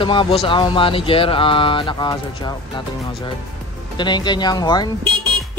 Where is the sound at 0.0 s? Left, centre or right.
Centre.